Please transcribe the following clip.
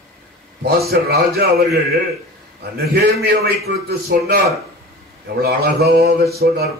Pastor ராஜா அவர்கள் நெகேமியாவை குறித்து சொன்னார். எவ்வளவு அழகாக சொன்னார்.